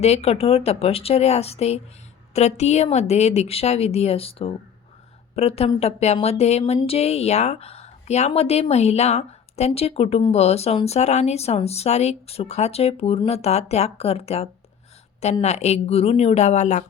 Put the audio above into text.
कठोर तपश्चर्या असते. तृतीयमध्ये दीक्षाविधी असतो. प्रथम टप्प्यामध्ये म्हणजे यामध्ये महिला त्यांचे कुटुंब, संसार आणि सांसारिक सुखाचे पूर्णतः त्याग करतात. त्यांना एक गुरु निवडावा लागतो.